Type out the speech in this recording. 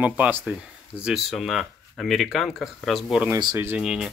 Пастой здесь все на американках, разборные соединения.